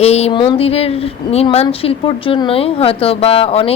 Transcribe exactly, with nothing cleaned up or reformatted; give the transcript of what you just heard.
এই মন্দিরের নির্মাণ শিল্পর জন্যই হয়তো বা অনেক।